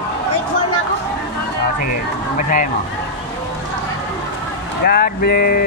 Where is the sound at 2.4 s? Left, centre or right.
Left.